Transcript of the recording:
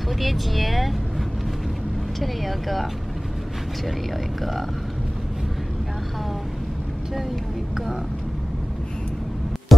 蝴蝶结，这里有个，这里有一个，然后这里有一个。